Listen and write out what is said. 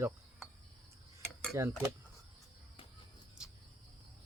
ดอก ย่านเผ็ด